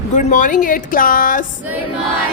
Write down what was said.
Good morning, 8th class. Good morning.